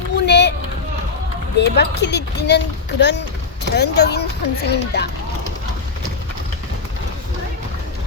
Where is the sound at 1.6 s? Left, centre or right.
Left.